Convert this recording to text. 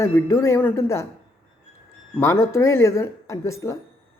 విడ్డూరం ఏమైనా ఉంటుందా? మానవత్వమే లేదు అనిపిస్తుందా?